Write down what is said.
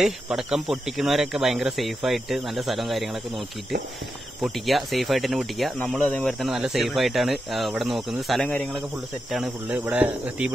പടക്കം പൊട്ടിക്കുന്നവരൊക്കെ ഭയങ്കര സേഫായിട്ട് നല്ല സ്ഥലവും കാര്യങ്ങളൊക്കെ നോക്കിയിട്ട് പൊട്ടിക്കുക, സേഫായിട്ട് തന്നെ പൊട്ടിക്കുക. നമ്മൾ അതേപോലെ തന്നെ നല്ല സേഫായിട്ടാണ് ഇവിടെ നോക്കുന്നത്. സ്ഥലം കാര്യങ്ങളൊക്കെ ഫുള്ള് സെറ്റാണ്. ഫുള്ള് ഇവിടെ തീ.